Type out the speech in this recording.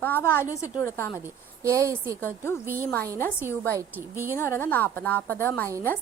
അപ്പോൾ ആ വാല്യൂസ് ഇട്ട് കൊടുത്താൽ മതി. A is equal to V minus U by T. V എന്ന് പറയുന്നത് 40, 40 മൈനസ്.